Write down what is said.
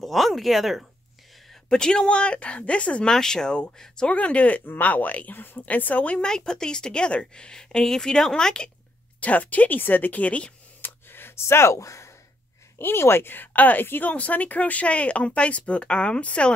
Belong together. But you know what? This is my show, so we're going to do it my way. And so we may put these together. And if you don't like it, tough titty, said the kitty. So, anyway, if you go on Sunny Crochet on Facebook, I'm selling.